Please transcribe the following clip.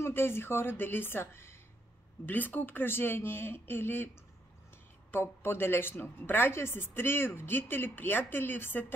Тези хора дали са близко обкръжение или по-далечно. Братя, сестри, родители, приятели, все.